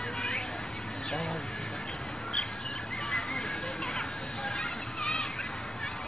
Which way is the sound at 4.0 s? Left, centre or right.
Centre.